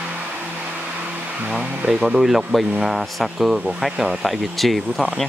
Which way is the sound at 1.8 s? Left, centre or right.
Centre.